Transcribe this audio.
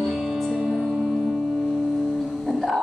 And